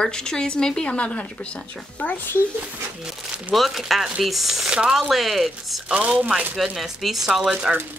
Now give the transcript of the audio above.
Birch trees, maybe? I'm not 100% sure. Birch trees? Look at these solids. Oh my goodness. These solids are